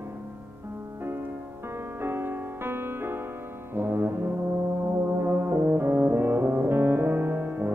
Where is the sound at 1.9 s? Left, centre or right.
Right.